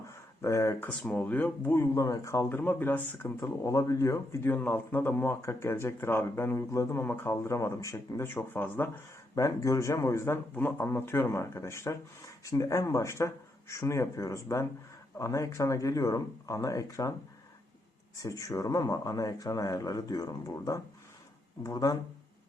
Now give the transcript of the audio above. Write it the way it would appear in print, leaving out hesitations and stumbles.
Kısmı oluyor. Bu uygulamayı kaldırma biraz sıkıntılı olabiliyor. Videonun altına da muhakkak gelecektir, abi ben uyguladım ama kaldıramadım şeklinde çok fazla ben göreceğim. O yüzden bunu anlatıyorum arkadaşlar. Şimdi en başta şunu yapıyoruz. Ben ana ekrana geliyorum. Ana ekran seçiyorum ama ana ekran ayarları diyorum buradan. Buradan.